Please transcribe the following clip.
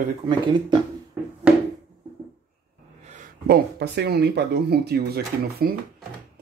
Ver como é que ele tá. Bom, passei um limpador multiuso aqui no fundo.